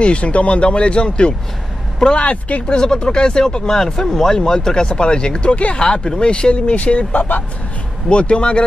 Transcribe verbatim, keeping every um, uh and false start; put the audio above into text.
Então mandar uma olhadinha no teu. Pro life, o que que precisa pra trocar isso aí? Mano, foi mole, mole trocar essa paradinha. Que troquei rápido, mexi ali, mexi ali, papá. Botei uma